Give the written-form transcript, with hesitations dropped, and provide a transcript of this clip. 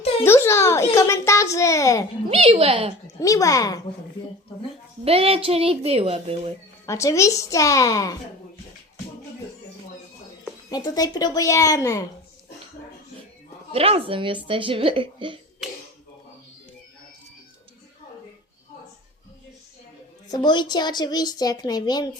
Dużo i komentarzy. Miłe! Miłe. Byle, czyli były. Oczywiście. My tutaj próbujemy. Razem jesteśmy. Subujcie oczywiście jak najwięcej.